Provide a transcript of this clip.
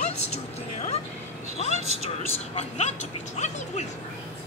Monster there? Monsters are not to be trifled with.